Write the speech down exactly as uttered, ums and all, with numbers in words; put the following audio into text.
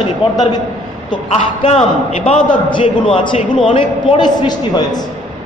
পর্দার তো আহকাম ইবাদত যেগুলো আছে এগুলো অনেক পরে সৃষ্টি হয়েছে।